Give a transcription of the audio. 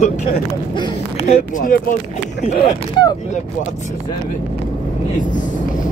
Okej. Chętnie Ile płacę? Żeby nic.